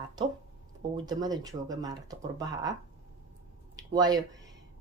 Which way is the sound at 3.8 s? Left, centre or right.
Centre.